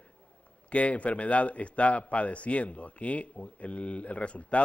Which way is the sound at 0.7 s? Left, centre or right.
Left.